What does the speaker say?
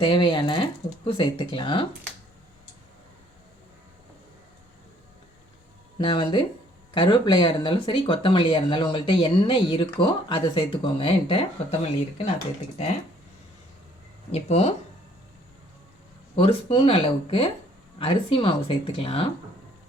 தேவையான உப்பு சேர்த்துக்கலாம். நான் கருவேப்பிலையாக இருந்தாலும் சரி, கொத்தமல்லியாக இருந்தாலும் உங்கள்கிட்ட என்ன இருக்கோ அதை சேர்த்துக்கோங்க. என்கிட்ட கொத்தமல்லி இருக்குது, நான் சேர்த்துக்கிட்டேன். இப்போது ஒரு ஸ்பூன் அளவுக்கு அரிசி மாவு சேர்த்துக்கலாம்.